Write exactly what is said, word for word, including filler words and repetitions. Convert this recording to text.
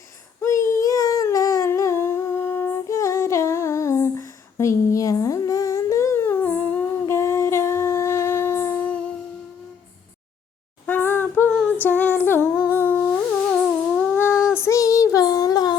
ఉయ్యాలలుగరా, ఉయ్యాలలుగరా. ఆ పూజలు ఆ సేవల.